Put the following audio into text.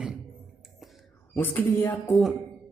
उसके लिए आपको।